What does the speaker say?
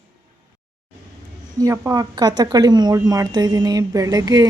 ಯಪ್ಪ, ಕಥಕ್ಕಳಿ ಮೋಲ್ಡ್ ಮಾಡ್ತಾಯಿದ್ದೀನಿ ಬೆಳಗ್ಗೆ.